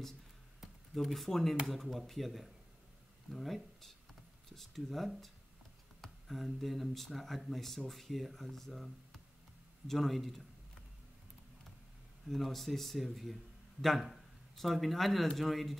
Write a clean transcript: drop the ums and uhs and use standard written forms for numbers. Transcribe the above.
There'll be four names that will appear there. All right, just do that. And then I'm just gonna add myself here as journal editor. And then I'll say save here. Done. So I've been added as journal editor.